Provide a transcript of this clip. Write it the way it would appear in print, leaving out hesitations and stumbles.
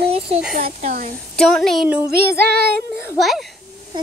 Don't need no reason. What?